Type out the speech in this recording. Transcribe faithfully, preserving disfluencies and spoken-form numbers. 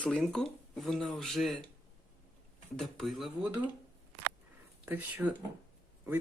Рослинку, вона вже допила воду. Так що.